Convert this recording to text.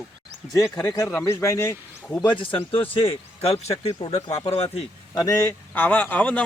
જે ખરેખર રમેશભાઈને ખૂબ જ સંતોષ છે કલ્પશક્તિ પ્રોડક્ટ વાપરવાથી અને આવા અવનવા.